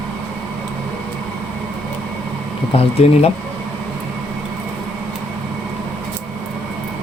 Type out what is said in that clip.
ভাঁজ দিয়ে নিলাম।